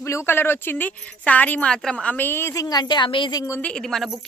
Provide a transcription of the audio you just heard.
Blue colour వచ్చింది. శారీ మాత్రం amazing అంటే అమేజింగ్ ఉంది. ఇది మన బుక్.